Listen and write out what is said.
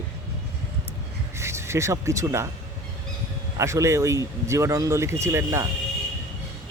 সেসব কিছু না। আসলে ওই জীবনানন্দ লিখেছিলেন না,